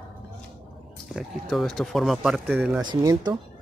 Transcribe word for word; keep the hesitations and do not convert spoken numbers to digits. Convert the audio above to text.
Aquí todo esto forma parte del nacimiento.